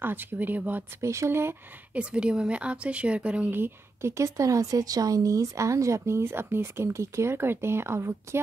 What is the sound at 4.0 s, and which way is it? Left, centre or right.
A woman's voice, right.